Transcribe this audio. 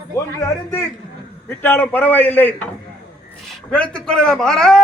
ஒன்று அறிந்து விட்டாலும் பரவாயில்லை, பிழைத்துக் கொள்ளலாம். ஆனால்.